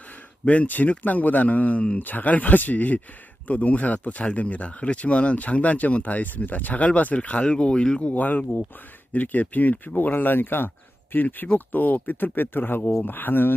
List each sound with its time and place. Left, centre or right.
0.4 s speech: left
8.1 s speech: left